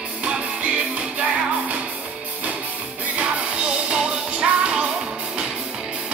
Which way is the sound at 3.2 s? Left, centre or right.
Centre.